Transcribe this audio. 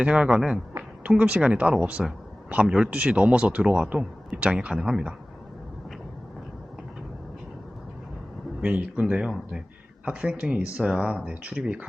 생활관은 통금 시간이 따로 없어요. 밤 12시 넘어서 들어와도 입장이 가능합니다. 여기 입구인데요. 네, 학생증이 있어야 출입이